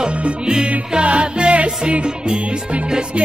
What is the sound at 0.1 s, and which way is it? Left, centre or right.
Music, right.